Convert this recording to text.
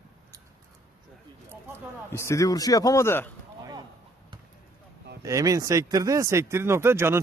İstediği vuruşu yapamadı. Emin sektirdi. Sektirdi nokta Can'ın.